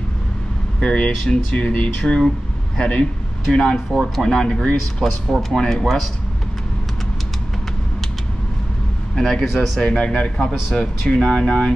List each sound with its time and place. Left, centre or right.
0.7 s speech: left
1.5 s speech: left
2.0 s speech: centre
9.1 s a man's voice: centre; by 11.7 s left